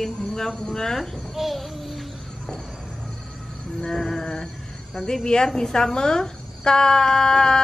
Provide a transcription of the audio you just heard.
Bunga-bunga. Nah, nanti biar bisa mekar.